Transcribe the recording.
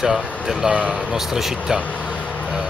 Della nostra città.